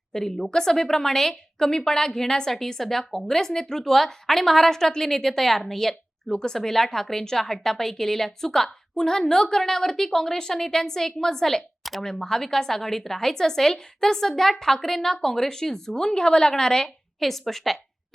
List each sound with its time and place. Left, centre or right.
0.1 s a woman's voice: centre
11.8 s a sound: centre
12.0 s a woman's voice: centre
17.2 s a woman's voice: centre